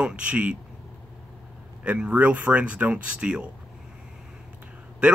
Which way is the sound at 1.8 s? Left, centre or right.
Right.